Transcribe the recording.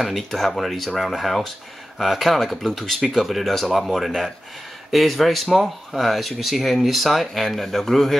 Kind of neat to have one of these around the house. Kind of like a Bluetooth speaker, but it does a lot more than that. It is very small, as you can see here in this side, and the grill here.